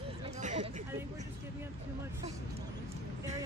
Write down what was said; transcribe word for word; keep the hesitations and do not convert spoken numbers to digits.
I think we're just giving up too much area.